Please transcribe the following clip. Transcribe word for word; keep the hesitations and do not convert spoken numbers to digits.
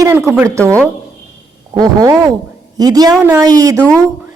ಅನ್ಕೊಂಡ್ಬಿಡ್ತು, ಓಹೋ, ಇದ್ಯಾವ ನಾಯಿ ಇದು?